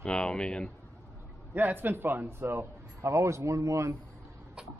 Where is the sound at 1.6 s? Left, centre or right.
Right.